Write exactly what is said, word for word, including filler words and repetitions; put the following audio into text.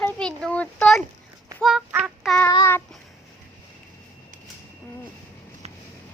ให้ไปดูต้นฟอกอากาศ อืม